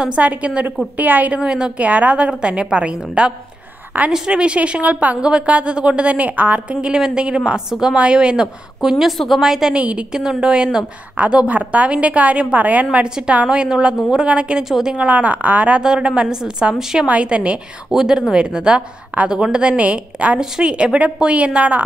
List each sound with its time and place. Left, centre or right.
0.2 s a woman's voice: right
1.4 s a woman's voice: centre
1.8 s a woman's voice: right
6.7 s a woman's voice: centre
9.8 s a woman's voice: right
14.6 s a woman's voice: centre
15.0 s a woman's voice: right
15.8 s a woman's voice: centre
17.8 s a woman's voice: centre
19.8 s a woman's voice: right
20.3 s a woman's voice: centre